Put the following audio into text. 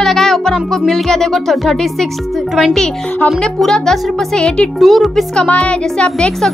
लगाया, ऊपर हमको मिल गया देखो 36.20। हमने पूरा 10 रुपये से 82 रुपीज़ कमाया है, जैसे आप देख सकते।